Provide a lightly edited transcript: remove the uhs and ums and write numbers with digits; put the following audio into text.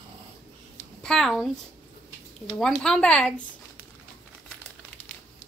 pounds. These are 1 pound bags.